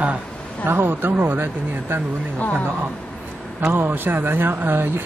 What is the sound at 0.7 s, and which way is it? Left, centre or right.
Speech, right.